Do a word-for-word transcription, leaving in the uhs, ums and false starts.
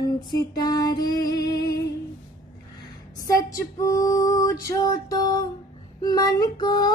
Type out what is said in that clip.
सितारे, सच पूछो तो मन को।